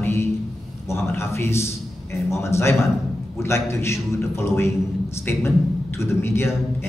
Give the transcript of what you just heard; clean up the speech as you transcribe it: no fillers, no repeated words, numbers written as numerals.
Muhammad Hafiz and Muhammad Zaiman would like to issue the following statement to the media.